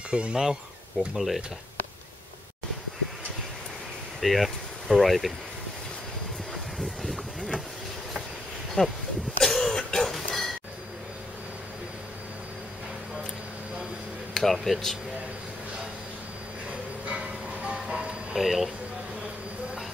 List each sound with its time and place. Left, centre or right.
0.1 s speech: right
1.1 s speech: centre
4.2 s speech: centre
6.8 s a sound: centre
8.8 s speech: left
9.4 s throat clearing: centre
10.1 s a sound: centre
14.3 s speech: centre
17.1 s train: right
17.7 s music: right
18.3 s speech: centre